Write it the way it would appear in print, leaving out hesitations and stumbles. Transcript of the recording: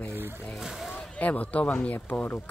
Ideje. Evo, to vam je poruka.